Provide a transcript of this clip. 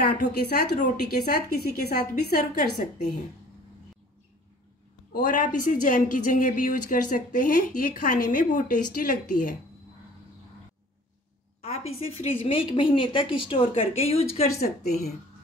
पराठों के साथ, रोटी के साथ, किसी के साथ भी सर्व कर सकते हैं। और आप इसे जैम की जगह भी यूज कर सकते हैं। ये खाने में बहुत टेस्टी लगती है। आप इसे फ्रिज में 1 महीने तक स्टोर करके यूज कर सकते हैं।